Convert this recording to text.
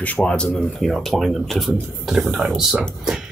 Your squads and then, you know, applying them to different titles. So.